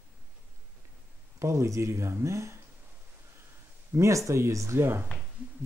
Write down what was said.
Полы деревянные. Место есть для